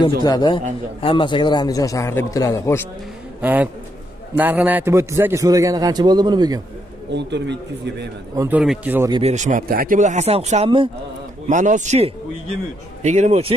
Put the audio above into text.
Bitiladi. Hammasi akalar Andijon shahrida bitiladi. Xo'sh, narxini aytib o'tdingiz aka, so'ragani qancha bo'ldi buni bugun? 14 200 ga bermadik. 14 200 dollarga berishmabdi. Aka, bular Hasan Husanmi? Ma'nosi-chi? Bu 23. 23.